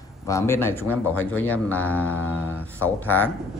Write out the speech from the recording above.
Và bên này chúng em bảo hành cho anh em là 6 tháng.